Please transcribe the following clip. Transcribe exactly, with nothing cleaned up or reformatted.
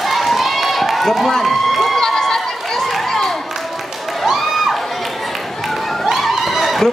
Group one. Group one, nasaan yung music niyo? Group